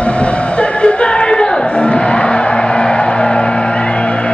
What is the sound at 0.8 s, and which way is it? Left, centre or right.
Music, left.